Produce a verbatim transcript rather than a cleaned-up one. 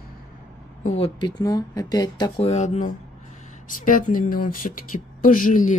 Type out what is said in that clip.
Вот пятно, опять такое одно. С пятнами он все-таки пожалел.